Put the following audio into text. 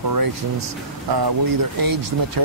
Operations will either age the material.